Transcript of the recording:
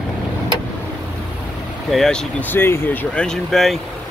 Okay, as you can see, here's your engine bay.